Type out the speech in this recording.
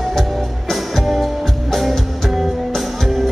(no speech)